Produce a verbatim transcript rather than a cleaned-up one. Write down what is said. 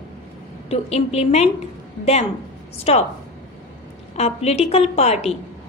To implement them. Stop. A political party.